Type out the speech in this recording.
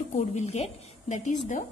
Code will get, that is the